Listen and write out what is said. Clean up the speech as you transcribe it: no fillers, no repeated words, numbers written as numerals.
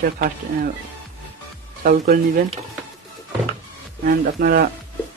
First চালু করে নেবেন। অ্যান্ড আপনারা।